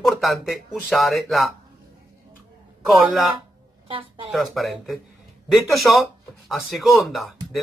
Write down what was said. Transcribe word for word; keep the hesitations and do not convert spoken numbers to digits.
Importante usare la colla Colla trasparente. trasparente. Detto ciò, a seconda della